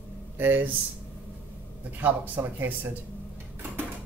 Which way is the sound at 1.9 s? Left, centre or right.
Right.